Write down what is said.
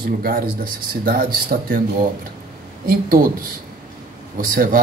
Lugares dessa cidade está tendo obra. Em todos. Você vai.